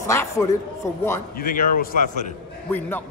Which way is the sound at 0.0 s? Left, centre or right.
Centre.